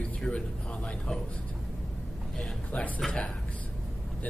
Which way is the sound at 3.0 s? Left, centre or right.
Centre.